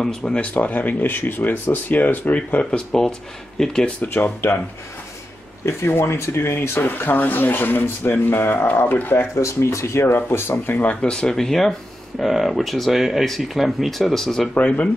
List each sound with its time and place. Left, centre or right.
0.0 s speech: centre
0.6 s speech: left
2.9 s speech: centre
4.1 s speech: left
5.9 s speech: left
9.3 s speech: left
10.8 s speech: left; by 14.5 s centre
14.5 s speech: left